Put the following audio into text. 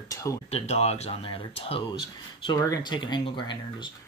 Toe, the dogs on there, their toes. So we're going to take an angle grinder and just